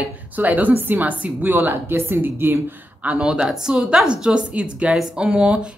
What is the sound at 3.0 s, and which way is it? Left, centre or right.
Speech, centre.